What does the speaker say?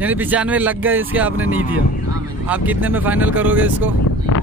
यानी 95 लग गए इसके, आपने नहीं दिया। आप कितने में फाइनल करोगे इसको?